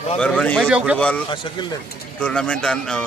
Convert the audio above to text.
Parbhani youth football tournament.